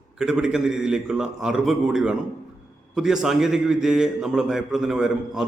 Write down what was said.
കിടപിടിക്കുന്ന രീതിയിലേക്കുള്ള അറിവ് കൂടി വേണം. പുതിയ സാങ്കേതിക വിദ്യയെ നമ്മൾ ഭയപ്പെടുന്നതിന് പകരം.